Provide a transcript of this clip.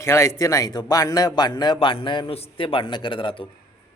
खेळायचं ते नाही, तो भांडणं भांडणं भांडणं, नुसते भांडणं करत राहतो.